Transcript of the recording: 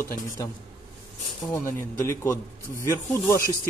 Вот они там. Вон они далеко. Вверху два шести.